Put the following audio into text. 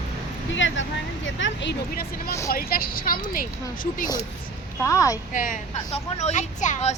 ঠিক আছে, তখন এখন যেতাম এই রবিনা সিনেমা হলটার সামনে শুটিং হচ্ছে। তাই? হ্যাঁ, তখন ওই।